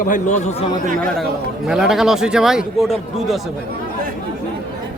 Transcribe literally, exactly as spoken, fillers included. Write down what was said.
ভাই লস হচ্ছে আমাদের, মেলা টাকা লাভ। মেলা টাকা লস হয়েছে ভাই। কিন্তু ওটার দুধ আছে ভাই।